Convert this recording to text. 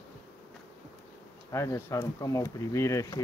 Haideți să aruncăm o privire și